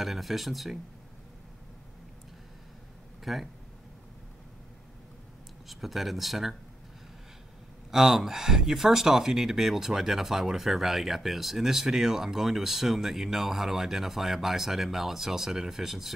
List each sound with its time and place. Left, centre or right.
0.0 s speech: centre
3.3 s speech: centre
5.7 s speech: centre
7.9 s speech: centre